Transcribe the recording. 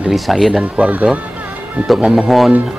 Diri saya dan keluarga untuk memohon.